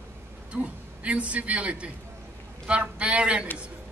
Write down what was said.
To incivility, barbarianism.